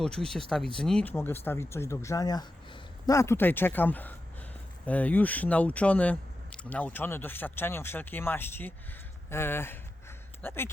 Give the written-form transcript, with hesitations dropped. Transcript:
Oczywiście wstawić znicz, mogę wstawić coś do grzania. No a tutaj czekam, już nauczony doświadczeniem wszelkiej maści. Lepiej.